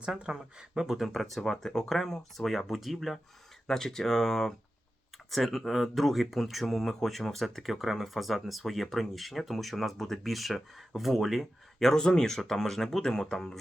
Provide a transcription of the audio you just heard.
Центрами. Ми будемо працювати окремо, своя будівля. Значить, це другий пункт, чому ми хочемо все-таки окремий фасад, не своє приміщення, тому що в нас буде більше волі. Я розумію, що там ми ж не будемо там.